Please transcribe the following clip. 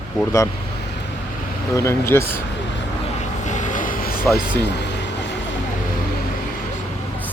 Buradan öğreneceğiz. Sightseeing.